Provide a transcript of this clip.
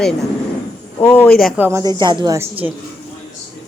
না। ওই দেখো আমাদের জাদু আসছে।